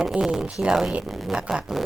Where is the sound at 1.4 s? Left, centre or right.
Centre.